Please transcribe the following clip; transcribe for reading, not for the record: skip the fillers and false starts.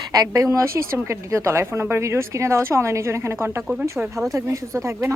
1/79, eastern market দ্বিতীয় তলায়। Phone number ভিডিওর স্ক্রিনে দেওয়া আছে, অনলাইনের জন্য এখানে কন্ট্যাক্ট করবেন। সবাই ভালো থাকবেন, সুস্থ থাকবেন।